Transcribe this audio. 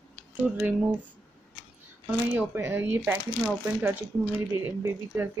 to remove. और मैं ये पैकेट मैं ओपन कर चुकी हूँ मेरी बेबी करके।